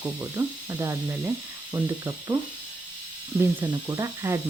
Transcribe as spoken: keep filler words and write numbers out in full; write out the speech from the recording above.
ಹಾಕ್ಕೋಬೋದು. ಅದಾದಮೇಲೆ ಒಂದು ಕಪ್ಪು ಬೀನ್ಸನ್ನು ಕೂಡ ಆ್ಯಡ್.